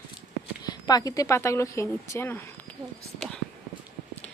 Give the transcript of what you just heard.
পাখিতে পাতাগুলো খেয়ে নিচ্ছে না, কি অবস্থা।